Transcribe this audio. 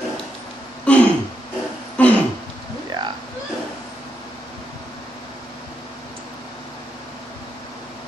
Yeah.